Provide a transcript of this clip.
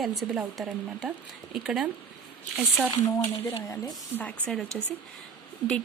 Eligible అవుతారనమాట. ఇక్కడ yes are no అనేది రాయాలి. బ్యాక్ సైడ్ వచ్చేసి.